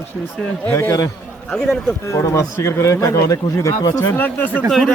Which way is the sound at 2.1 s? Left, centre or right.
Left.